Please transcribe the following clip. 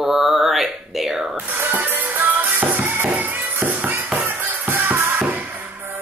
Right there.